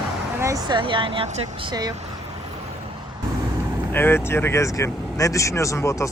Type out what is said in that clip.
Neyse yani yapacak bir şey yok. Evet, yarı gezgin. Ne düşünüyorsun bu?